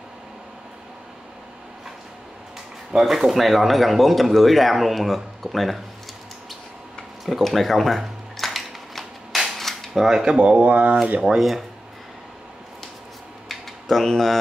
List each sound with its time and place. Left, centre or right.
3.0 s speech: centre
7.2 s a sound: centre
9.6 s cutlery: centre
9.9 s speech: centre
10.2 s speech: right
10.5 s speech: right
11.3 s speech: centre
13.5 s a sound: centre